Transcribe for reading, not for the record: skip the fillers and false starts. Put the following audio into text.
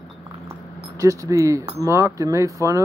Just to be mocked and made fun